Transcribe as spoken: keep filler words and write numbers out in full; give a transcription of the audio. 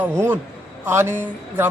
होऊन आणि ग्राम.